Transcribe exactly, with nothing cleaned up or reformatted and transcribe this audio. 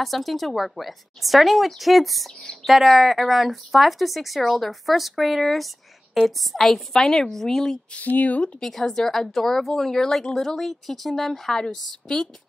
Something to work with. Starting with kids that are around five to six year old or first graders, it's I find it really cute because they're adorable and you're like literally teaching them how to speak.